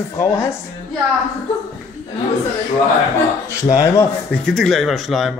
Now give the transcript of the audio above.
Frau hast? Ja. Schleimer. Schleimer? Ich geb dir gleich mal Schleimer.